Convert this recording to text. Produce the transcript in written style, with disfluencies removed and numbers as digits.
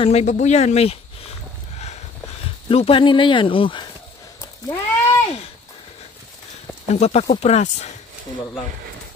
May babuyan, may lupa nila yan, oh. Yay! Nagpapakupras. Solar lang.